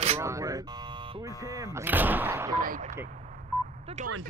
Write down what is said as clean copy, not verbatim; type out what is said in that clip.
Who is him? Go on.